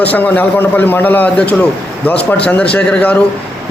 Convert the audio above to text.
సంఘం నేలకొండపల్లి మండల అధ్యక్షులు దోసపాటి చంద్రశేఖర్ గారు,